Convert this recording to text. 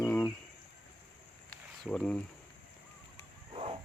สวน